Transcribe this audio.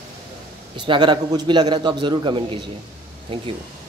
इसमें अगर आपको कुछ भी लग रहा है तो आप ज़रूर कमेंट कीजिए। Thank you.